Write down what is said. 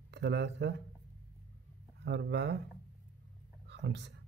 3 4 5.